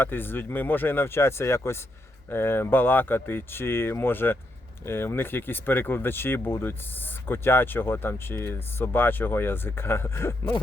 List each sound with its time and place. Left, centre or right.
0.0 s speech: left